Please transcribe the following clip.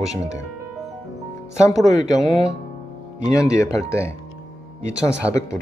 보시면 돼요. 3%일 경우 2년 뒤에 팔 때 2,400불.